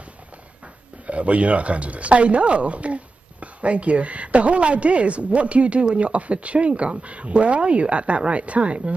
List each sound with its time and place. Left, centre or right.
1.0 s speech: right